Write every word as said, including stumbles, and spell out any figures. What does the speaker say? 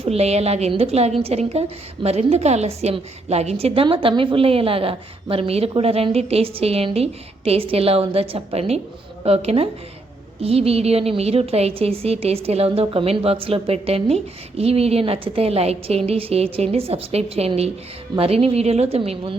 Full అయ్యేలాగా ఎందుకు లాగించారు? ఇంకా మరెందుకు ఆలస్యం, లాగించేద్దామా తమ్మి ఫుల్ అయ్యేలాగా? మరి మీరు కూడా రండి, టేస్ట్ చేయండి, టేస్ట్ ఎలా ఉందో చెప్పండి, ఓకేనా? ఈ వీడియోని మీరు ట్రై చేసి టేస్ట్ ఎలా ఉందో కమెంట్ బాక్స్లో పెట్టండి. ఈ వీడియో నచ్చితే లైక్ చేయండి, షేర్ చేయండి, సబ్స్క్రైబ్ చేయండి. మరిన్ని వీడియోలతో మీ ముందు.